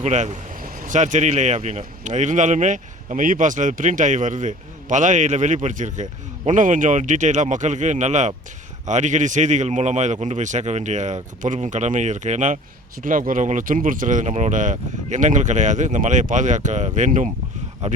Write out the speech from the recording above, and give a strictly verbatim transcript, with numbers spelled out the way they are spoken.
கூடாது சார், தெரியலையே அப்படின்னு. இருந்தாலுமே நம்ம இ பாஸில் அது பிரிண்ட் ஆகி வருது, பதாகையில் வெளிப்படுத்தியிருக்கு. இன்னும் கொஞ்சம் டீட்டெயிலாக மக்களுக்கு நல்லா அடிக்கடி செய்திகள் மூலமாக இதை கொண்டு போய் சேர்க்க வேண்டிய பொறுப்பும் கடமையும் இருக்குது. ஏன்னா சுற்றுலாவுக்கு வரவங்களை துன்புறுத்துறது நம்மளோட எண்ணங்கள் கிடையாது. இந்த மலையை பாதுகாக்க வேண்டும்.